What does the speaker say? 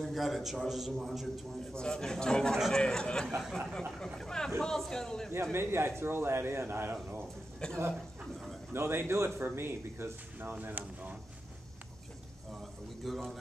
Same guy that charges them 125 It's on there 2 or 3 days. Come on, Paul's gotta live too. Yeah, maybe I throw that in, I don't know. All right, No, they do it for me because now and then I'm gone. Okay. Are we good on